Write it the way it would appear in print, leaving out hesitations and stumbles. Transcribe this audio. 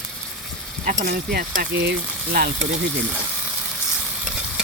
এখন আমি পেঁয়াজটাকে লাল করে ভেজে নেব।